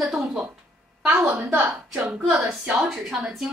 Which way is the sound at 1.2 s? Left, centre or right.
Right.